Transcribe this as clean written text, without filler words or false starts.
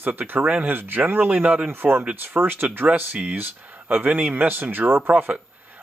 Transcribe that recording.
That the Quran has generally not informed its first addressees of any messenger or prophet.